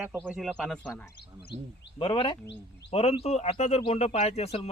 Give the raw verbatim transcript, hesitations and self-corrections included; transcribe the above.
कपाशीला पानच पान आहे, बरोबर आहे. परंतु आता जर बोंड पाहायचे असेल.